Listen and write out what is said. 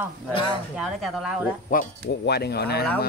Chào đó, chào tào lao rồi đó. Qua đây ngồi nè.